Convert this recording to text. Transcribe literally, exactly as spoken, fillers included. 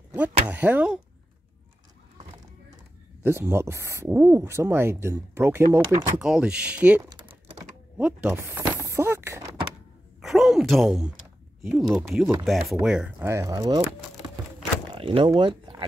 What the hell? This mother... Ooh, somebody done broke him open, took all his shit. What the fuck? Chromedome. You look, you look bad for wear. I, I well, you know what? I,